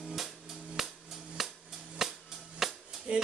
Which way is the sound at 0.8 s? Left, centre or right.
Centre.